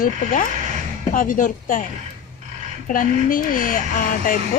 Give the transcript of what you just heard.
హెల్ప్గా అవి దొరుకుతాయి. ఇక్కడ అన్నీ ఆ టైపు.